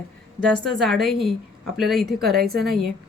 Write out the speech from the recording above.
जास्त जाडही आपल्याला इथे करायचं नाही आहे.